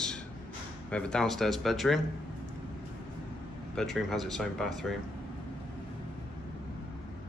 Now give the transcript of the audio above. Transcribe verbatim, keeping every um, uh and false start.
We have a downstairs bedroom. Bedroom has its own bathroom.